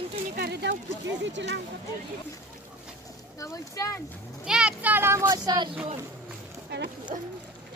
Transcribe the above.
Sunt unii care dau câte 10 la un copil. La mulți ani! Neața la Moș Ajun!